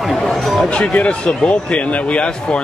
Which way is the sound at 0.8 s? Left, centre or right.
Left.